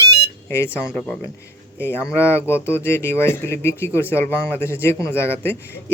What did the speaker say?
এই সাউন্ডটা পাবেন। এই আমরা গত যে ডিভাইসগুলি বিক্রি করছি অল বাংলাদেশে যে কোনো জায়গাতে।